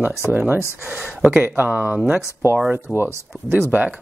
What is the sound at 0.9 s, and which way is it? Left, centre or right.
Speech, centre.